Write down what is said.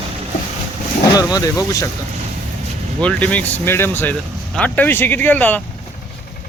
कलरमध्ये बघू शकता. गोल्टी mix medium size. 2800 किती गेलं दादा?